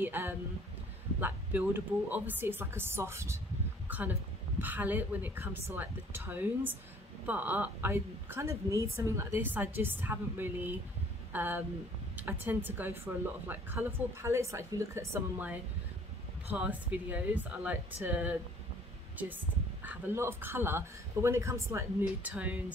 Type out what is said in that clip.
Like buildable. Obviously it's like a soft kind of palette when it comes to like the tones, but I kind of need something like this. I just haven't really, I tend to go for a lot of like colourful palettes. Like if you look at some of my past videos, I like to just have a lot of colour, but when it comes to like nude tones